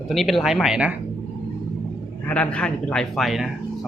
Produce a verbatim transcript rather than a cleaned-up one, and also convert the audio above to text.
ตัวนี้เป็นลายใหม่นะ ด้านข้างจะเป็นลายไฟนะ